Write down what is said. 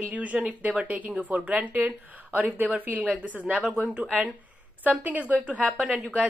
Illusion, if they were taking you for granted or if they were feeling like this is never going to end, something is going to happen and you guys